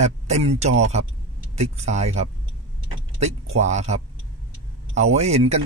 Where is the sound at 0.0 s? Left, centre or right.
Centre.